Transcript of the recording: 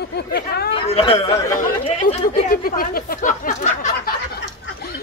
Mira, mira, mira.